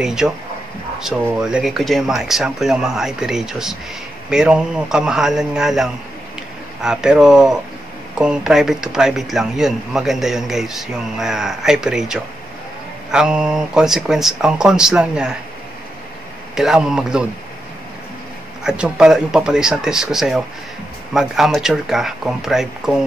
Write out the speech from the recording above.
Radio. So, lagay ko dyan yung mga example ng mga IP radios. Merong kamahalan nga lang, pero kung private to private lang, yun, maganda yun guys, yung IP radio. Ang consequence, ang cons lang niya, kailangan mo mag-load. At yung pa pala isang test ko sa'yo, mag-amateur ka kung